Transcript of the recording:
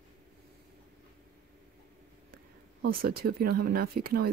Also, too, if you don't have enough, you can always